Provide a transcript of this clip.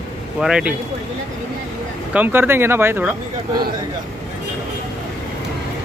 Variety. कम कर देंगे ना भाई थोड़ा?